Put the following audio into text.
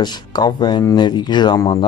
ԿՎՆ-ների ժամանակ։